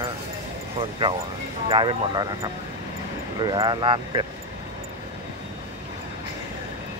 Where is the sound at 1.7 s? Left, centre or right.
Centre.